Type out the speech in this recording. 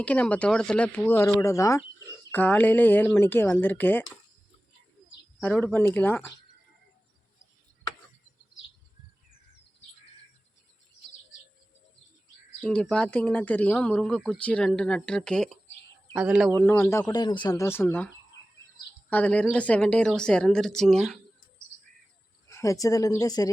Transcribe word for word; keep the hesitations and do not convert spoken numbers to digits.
இன்றைக்கி நம்ம தோட்டத்தில் பூ அறுவடை தான். காலையில் ஏழு மணிக்கே வந்திருக்கு. அறுவடை பண்ணிக்கலாம். இங்கே பார்த்தீங்கன்னா தெரியும், முருங்கை குச்சி ரெண்டு நட்டிருக்கு. அதில் ஒன்று வந்தால் கூட எனக்கு சந்தோஷம்தான். அதில் இருந்த செவன் டே ரோஸ் இறந்துருச்சுங்க. வச்சதுலேருந்தே சரி.